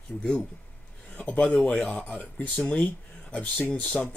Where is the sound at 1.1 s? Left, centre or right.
Left.